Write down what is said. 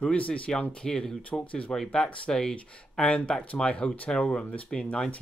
Who is this young kid who talked his way backstage and back to my hotel room, this being